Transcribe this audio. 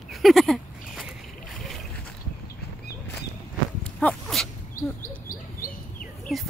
Oh. He's